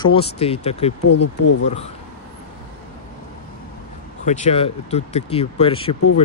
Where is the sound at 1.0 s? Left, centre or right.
Left.